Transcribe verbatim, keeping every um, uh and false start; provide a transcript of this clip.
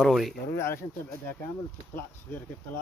ضروري. ضروري علشان تبعدها كامل وتطلع سفير كيف طلع.